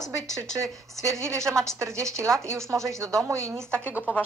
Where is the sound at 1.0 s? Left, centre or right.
Right.